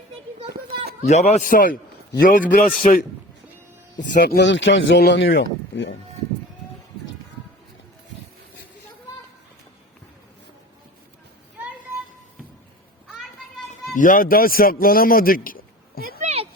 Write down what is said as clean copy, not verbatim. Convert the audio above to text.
8, 9, 10. Yavaş say. Yağız biraz şey saklanırken zorlanıyor. Yani. Gördüm. Arda gördüm. Ya daha saklanamadık. Evet.